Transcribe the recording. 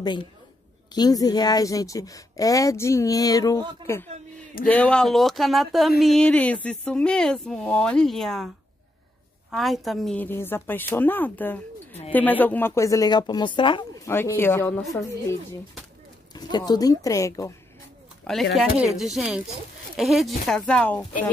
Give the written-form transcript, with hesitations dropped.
Bem, R$ 15, gente, é dinheiro. Deu a louca na Tamires, isso mesmo, olha. Ai, Tamires, apaixonada. É. Tem mais alguma coisa legal pra mostrar? Olha aqui, ó. Ó, nossas redes. Que é tudo entregue, ó. Olha aqui a rede, gente. É rede de casal?